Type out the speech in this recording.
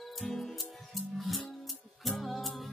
(no speech)